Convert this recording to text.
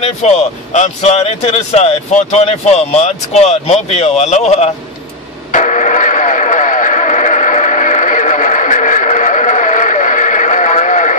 4. I'm sliding to the side. 424, Mod Squad, Mobile, aloha.